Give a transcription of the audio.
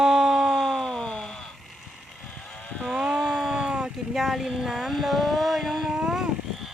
อ๋อ กินหญ้าริมน้ำเลยน้องๆ